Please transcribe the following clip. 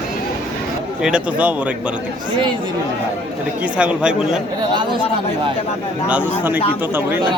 এটা তো জবর একবার দেখছি। এটা কি ছাগল ভাই বললেন? রাজস্থানে কি তোতাপুরি না?